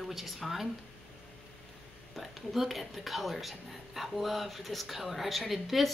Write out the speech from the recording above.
Which is fine. But look at the colors in that. I loved this color. I traded this